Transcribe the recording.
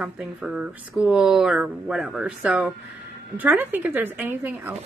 Something for school or whatever. So I'm trying to think if there's anything else.